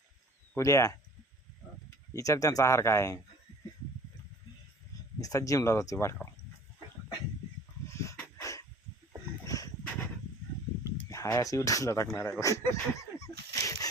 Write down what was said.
उद्या विचार त्यांचा आहार काय आहे. नुसता जिमला जातो बाडकाव. हाय असं युट्यूबला टाकणार आहे बघ.